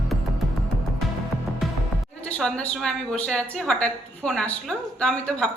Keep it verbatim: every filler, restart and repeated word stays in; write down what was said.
হচ্ছে সন্ধ্যার সময় আমি বসে আছি, হঠাৎ ফোন আসলো। তো আমি তো ভাব।